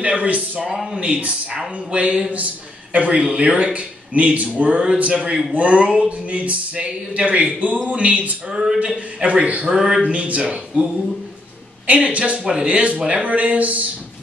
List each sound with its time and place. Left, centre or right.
0.0 s speech: right
0.9 s a man's voice: right
8.5 s speech: centre
8.7 s speech: right
9.8 s speech: centre
10.0 s speech: right
11.9 s speech: right
12.6 s speech: right